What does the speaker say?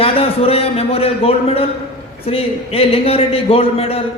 Yadav Suraya Memorial Gold Medal, Sri A. Lingareddy Gold Medal.